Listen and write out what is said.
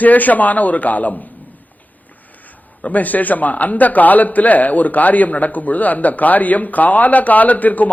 விசேஷமான ஒரு காலம், ரொம்ப விசேஷமா. அந்த காலத்துல ஒரு காரியம் நடக்கும் பொழுது அந்த காரியம் கால காலத்திற்கும்.